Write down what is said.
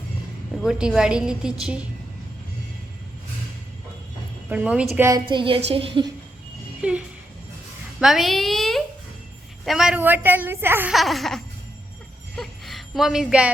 ગોટી વાળી લીધી છે, પણ મમ્મી જ ગાયબ થઈ ગયા છે. મમ્મી, તમારું હોટલનું શાક. મમ્મી જ ગાયબ.